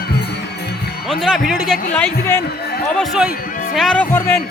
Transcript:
বন্ধুরা, ভিডিওটিকে একটি লাইক দিবেন, অবশ্যই শেয়ারও করবেন।